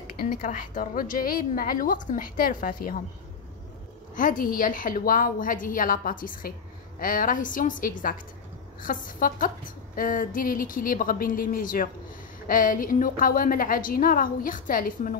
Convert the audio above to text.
انك راح ترجعي مع الوقت محترفه فيهم. هذه هي الحلوى وهذه هي la pâtisserie، راهي science exacte، خص فقط ديري l'équilibre بين les mesures، لأنه قوام العجينة راهو يختلف من.